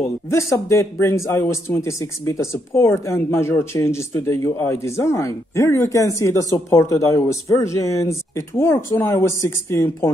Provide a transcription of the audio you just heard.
This update brings iOS 26 beta support and major changes to the UI design. Here you can see the supported iOS versions. It works on iOS 16.